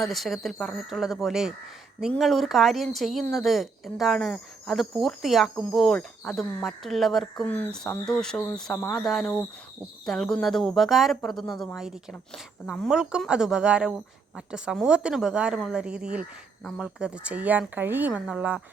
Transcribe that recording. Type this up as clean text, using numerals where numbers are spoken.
ദശകത്തിൽ പറഞ്ഞിട്ടുള്ളത് പോലെ നിങ്ങൾ ഒരു കാര്യം ചെയ്യുന്നത് എന്താണ്, അത് പൂർത്തിയാക്കുമ്പോൾ അത് മറ്റുള്ളവർക്കും സന്തോഷവും സമാധാനവും നൽകുന്നതും ഉപകാരപ്രദമായിരിക്കണം. നമ്മൾക്കും അത് ഉപകാരവും മറ്റു സമൂഹത്തിന് ഉപകാരമുള്ള രീതിയിൽ നമ്മൾക്കത് ചെയ്യാൻ കഴിയുമെന്നുള്ള.